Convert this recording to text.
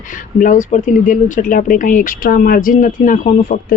Blouse પરથી લીધેલું છે, એટલે આપણે કાંઈ એક્સ્ટ્રા માર્જિન નથી નાખવાનું, ફક્ત.